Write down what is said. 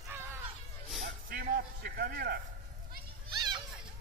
Максимов, Тихомиров.